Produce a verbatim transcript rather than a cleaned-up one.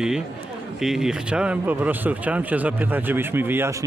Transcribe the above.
I, i chciałem po prostu, chciałem cię zapytać, żebyś mi wyjaśnił.